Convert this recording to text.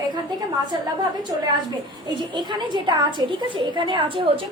এখান থেকে মাশাআল্লাহ ভাবে চলে আসবে। এই যে এখানে যেটা আছে, ঠিক আছে, এখানে আছে হচ্ছে।